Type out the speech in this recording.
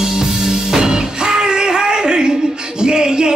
Hey, hey, yeah, yeah.